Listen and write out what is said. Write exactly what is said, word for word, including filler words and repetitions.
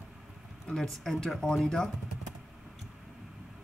Let's enter Onida.